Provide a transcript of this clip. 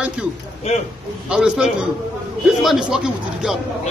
Thank you. I will explain to you. This man is working with the gap.